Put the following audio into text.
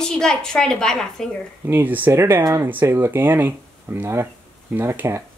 She tried to bite my finger. You need to sit her down and say, look, Annie, I'm not a cat.